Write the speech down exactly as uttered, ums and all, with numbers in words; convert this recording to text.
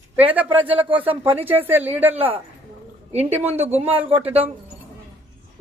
పేద ప్రజల కోసం పనిచేసే లీడర్ల ఇంటి ముందు గుమ్మాలు కొట్టడం.